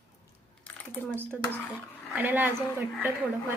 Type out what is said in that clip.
किती मस्त दिसतं. आणि याला अजून घट्ट थोडंफार.